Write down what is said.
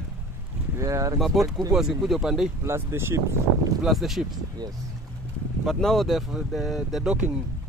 We are Mabot kubwa zikuja upande hii. Plus the ships. Plus the ships. Yes. But now the docking.